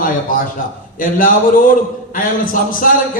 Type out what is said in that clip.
ഭാഷ, എല്ലാവരോടും അയാളുടെ സംസാരം.